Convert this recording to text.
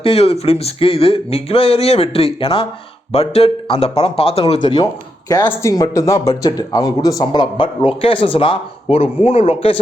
சத்யஜோதி ஃபிலிம்ஸ்க்கு இது மிகப்பெரிய வெற்றி. ஏன்னா பட்ஜெட் அந்த படம் பார்த்தவங்களுக்கு தெரியும், கேஸ்டிங் மட்டும்தான் பட்ஜெட், அவங்க கொடுத்த சம்பளம். பட் லொக்கேஷன்ஸ்லாம் ஒரு 3 லொக்கேஷன்.